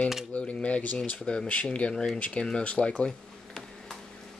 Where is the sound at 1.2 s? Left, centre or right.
Centre.